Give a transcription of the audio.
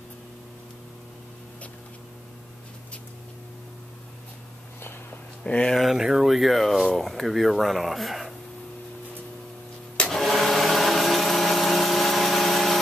And here we go. Give you a runoff.